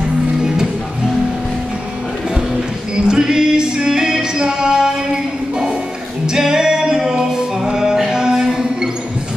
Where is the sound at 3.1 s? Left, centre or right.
Centre.